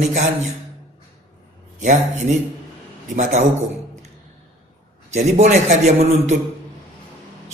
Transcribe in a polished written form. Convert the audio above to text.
Pernikahannya. Ya, ini di mata hukum. Jadi bolehkah dia menuntut?